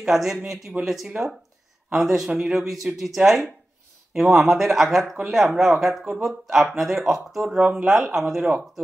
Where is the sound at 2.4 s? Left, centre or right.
Centre.